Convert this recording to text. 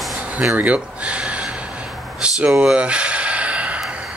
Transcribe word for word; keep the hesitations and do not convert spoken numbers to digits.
There we go. So, uh,